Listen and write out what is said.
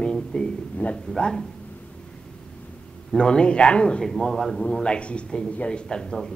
Natural. No negamos en modo alguno la existencia de estas dos.